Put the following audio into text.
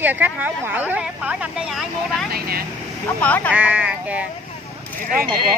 Giờ khách hỏi ốc mỡ đó. Ốc mỡ nằm đây ai mua bán? Ốc mỡ nằm. À kìa. Có một.